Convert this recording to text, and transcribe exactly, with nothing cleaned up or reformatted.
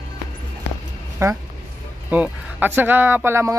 Ha? Oh. At saka nga pala mga